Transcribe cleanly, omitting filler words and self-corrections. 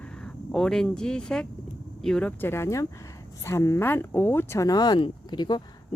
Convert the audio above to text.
오렌지색 유럽 제라늄 35,000원. 그리고